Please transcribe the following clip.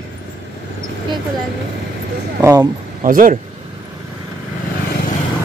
के को लागि? हजुर।